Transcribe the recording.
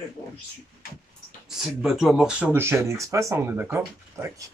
C'est le bateau amorceur de chez AliExpress, hein, on est d'accord. Tac.